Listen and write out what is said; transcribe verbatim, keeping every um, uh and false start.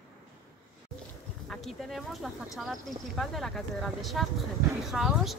Aquí tenemos la fachada principal de la Catedral de Chartres. Fijaos.